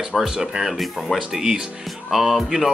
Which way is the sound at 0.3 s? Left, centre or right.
Centre.